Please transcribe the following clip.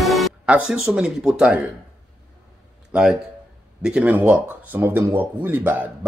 I've seen so many people tired. Like, they can't even walk. Some of them walk really bad.